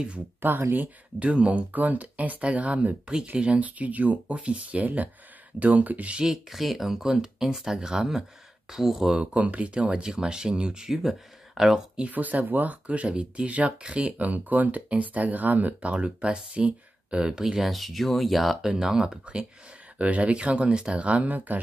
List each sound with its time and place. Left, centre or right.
0.4 s speech: right
1.2 s speech: right
6.1 s speech: centre
6.5 s speech: centre
9.2 s speech: right
10.0 s speech: centre
10.9 s speech: centre
12.1 s speech: right
12.8 s speech: right
17.6 s speech: centre
18.7 s speech: centre
20.0 s speech: right
21.0 s speech: right